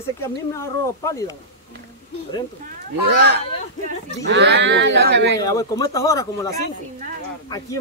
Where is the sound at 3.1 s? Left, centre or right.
Right.